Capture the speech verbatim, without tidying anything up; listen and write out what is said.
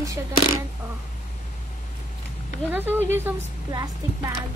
Siya ganyan, oh. You can also use some plastic bag.